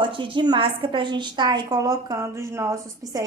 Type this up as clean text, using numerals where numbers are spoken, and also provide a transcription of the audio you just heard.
De máscara pra gente tá aí colocando os nossos pincéis.